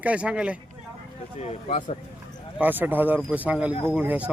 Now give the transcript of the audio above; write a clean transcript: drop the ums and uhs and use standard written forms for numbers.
काय सांगायला? 65. 65,000 रुपये सांगायला. बघून घ्या.